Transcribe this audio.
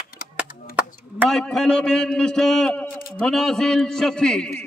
My fellow man, Mr. Munazil Shafi.